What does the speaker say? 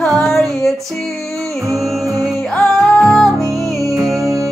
হারিয়েছি আমি।